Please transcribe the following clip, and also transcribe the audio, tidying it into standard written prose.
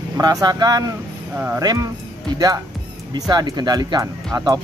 Merasakan rem tidak bisa dikendalikan atau.